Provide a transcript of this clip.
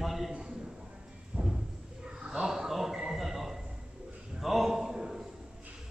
走走走走走。